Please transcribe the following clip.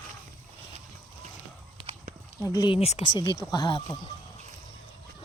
Naglinis kasi dito kahapon.